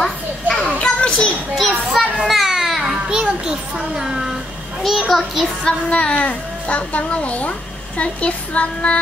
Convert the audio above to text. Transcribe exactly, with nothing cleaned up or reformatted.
今次結婚啊！邊個結婚啊？呢個結婚啊！等等我嚟啊！佢結婚啦！